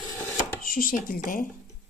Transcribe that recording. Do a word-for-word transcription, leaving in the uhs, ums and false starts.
Şu şekilde.